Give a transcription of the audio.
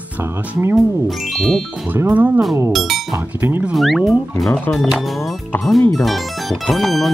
探してみよう。お、これは何だろう。開けてみるぞ。中にはアニーだ。他にも何